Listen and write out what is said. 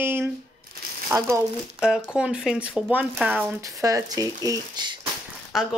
I got corn fins for £1.30 each. I got